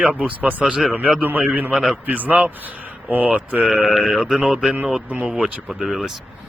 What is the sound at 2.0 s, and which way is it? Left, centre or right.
Speech, right.